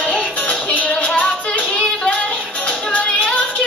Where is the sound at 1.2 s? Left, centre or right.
Left.